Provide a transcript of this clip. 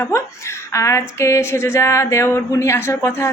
আর আজকে সেজোজা দেওর বুনি আসার কথা।